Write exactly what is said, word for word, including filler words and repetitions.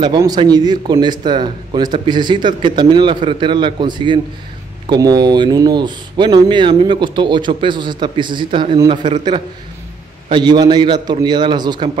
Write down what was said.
La vamos a añadir con esta, con esta piececita que también en la ferretera la consiguen como en unos, bueno, a mí, a mí me costó ocho pesos esta piececita en una ferretera. Allí van a ir atornilladas las dos campanitas.